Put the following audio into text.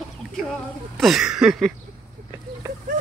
God.